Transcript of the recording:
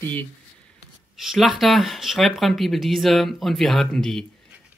Die Schlachter Schreibbrandbibel diese und wir hatten die